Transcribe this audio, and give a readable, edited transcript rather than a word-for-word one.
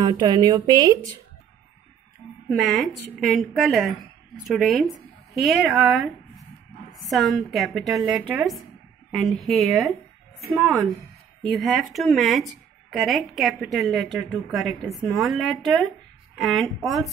Now turn your page. Match and color. Students, here are some capital letters and here small. You have to match correct capital letter to correct small letter and also.